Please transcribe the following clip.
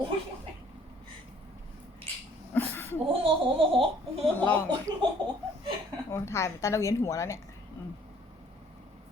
โอ้โหโมโหโมโหโมโห ลอง โมโห โอ้ถ่ายตาละเวียนหัวแล้วเนี่ย